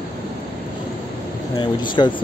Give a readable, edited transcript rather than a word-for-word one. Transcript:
And we just go